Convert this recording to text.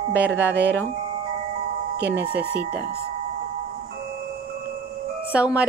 Verdadero que necesitas. Saumar.